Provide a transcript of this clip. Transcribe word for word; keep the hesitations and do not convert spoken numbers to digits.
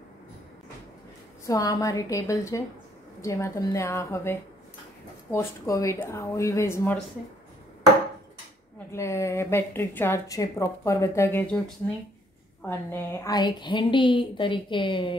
સો આ મારી ટેબલ છે, જેમાં તમને આ હવે પોસ્ટ કોવિડ આ ઓલવેઝ મળશે. એટલે બેટરી ચાર્જ છે પ્રોપર બધા ગેજેટ્સની અને આ એક હેન્ડી તરીકે.